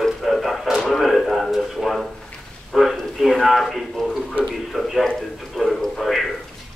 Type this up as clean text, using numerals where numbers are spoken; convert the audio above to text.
With Ducks Unlimited on this one versus DNR people who could be subjected to political pressure.